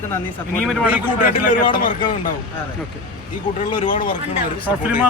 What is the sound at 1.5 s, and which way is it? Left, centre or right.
Speech, centre.